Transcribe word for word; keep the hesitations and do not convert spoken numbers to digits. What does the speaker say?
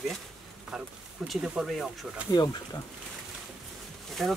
আর কুচিতে পড়বে এই অংশটা, এই অংশটা। এটারও।